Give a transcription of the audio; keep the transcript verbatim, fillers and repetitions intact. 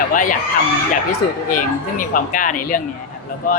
ว่าอยากทำอยากพิสูจน์ตัวเอง ซึ่งมีความกล้าในเรื่องนี้ครับแล้วก็